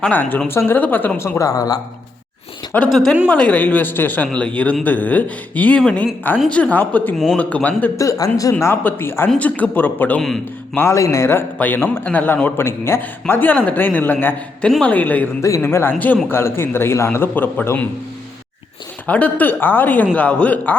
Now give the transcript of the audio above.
ஆனால் 5 நிமிஷங்கிறது 10 நிமிஷம் கூட ஆகலாம். அடுத்து தென்மலை ரயில்வே ஸ்டேஷனில் இருந்து ஈவினிங் 5:43க்கு வந்துட்டு 5:45க்கு புறப்படும். மாலை நேர பயணம், நல்லா நோட் பண்ணிக்கோங்க. மத்தியானம் அந்த ட்ரெயின் இல்லைங்க. தென்மலையில் இருந்து இனிமேல் 5:45க்கு இந்த ரயிலானது புறப்படும். அடுத்து ஆரியங்காவு.